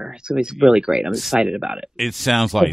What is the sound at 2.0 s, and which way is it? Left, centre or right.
Speech, centre.